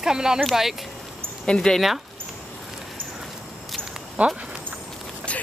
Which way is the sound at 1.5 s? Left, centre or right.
Centre.